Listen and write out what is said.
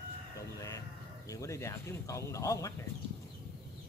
Trùng nè, nhiều quá đi đào kiếm một con đỏ con mắt nè.